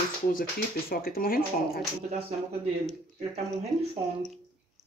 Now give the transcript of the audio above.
Meu esposo aqui, pessoal, que tá morrendo de fome, tá? Um pedaço na boca dele. Ele tá morrendo de fome.